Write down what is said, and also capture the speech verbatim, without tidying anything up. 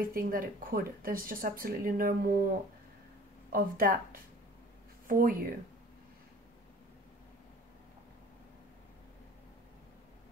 Everything that it could. There's just absolutely no more of that for you.